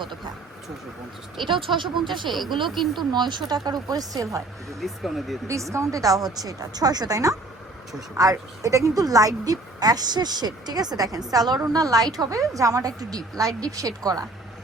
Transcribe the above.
কত ভাই? 650। এটাও 650-এ। এগুলো কিন্তু 900 টাকার উপরে সেল হয়। এটা ডিসকাউন্টে দিয়ে দিলাম। ডিসকাউন্টে দেওয়া হচ্ছে এটা 600, তাই না? 600। আর এটা কিন্তু লাইট ডিপ অ্যাশের শেড, ঠিক আছে? দেখেন, সালোয়ার ওড়না লাইট হবে, জামাটা একটু deep, light deep shade করা।